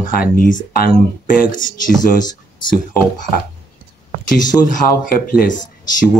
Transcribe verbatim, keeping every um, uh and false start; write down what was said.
Her knees and begged Jesus to help her. She showed how helpless she was.